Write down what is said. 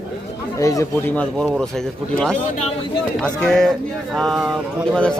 এই যে পুঁটি মাছ, বড় বড় সাইজের পুঁটি মাছ। আজকে পুঁটি মাছের।